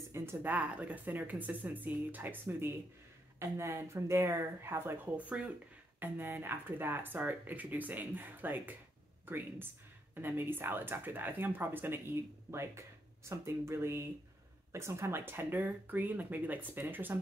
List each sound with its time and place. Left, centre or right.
0.1 s speech: right
0.5 s speech: centre
5.1 s speech: centre